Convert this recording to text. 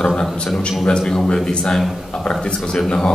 Rovnakú cenu, čo mu viac vyhovuje dizajn a praktickosť jedného.